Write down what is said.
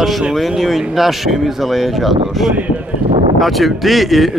Našu liniju i našim iza leđa došao. Znači ti i